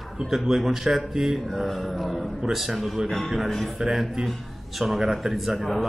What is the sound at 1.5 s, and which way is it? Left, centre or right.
Speech, centre.